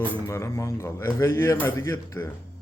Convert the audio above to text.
Torunlara mangal. Efe yiyemedi gitti.